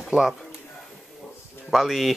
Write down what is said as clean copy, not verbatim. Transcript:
Plop. Wally.